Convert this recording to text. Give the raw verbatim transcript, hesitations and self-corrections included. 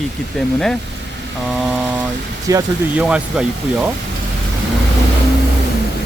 있기 때문에 어, 지하철도 이용할 수가 있고요.